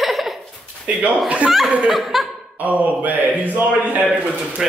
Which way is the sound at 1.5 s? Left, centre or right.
Centre.